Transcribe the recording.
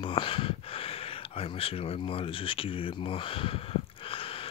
Ah, mais c'est aide-moi, les excuses, aide-moi.